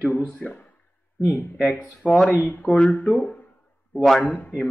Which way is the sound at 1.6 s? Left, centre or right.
Left.